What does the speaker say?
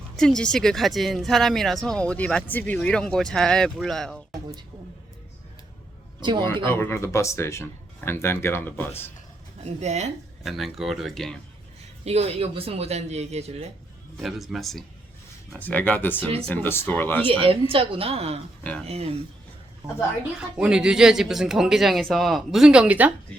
같은 지식을 가진 사람이라서 어디 맛집이고 이런 걸 잘 몰라요. 뭐 지금 어디 Oh, we're going to the bus station and then get on the bus And then and then go to the game. 이거 무슨 모자인지 얘기해 줄래? Yeah, this is Messi. Messi. I got this in the store last time. 이게 M자구나. Yeah. M. 오늘 뉴저지 무슨 경기장에서, 무슨 경기장?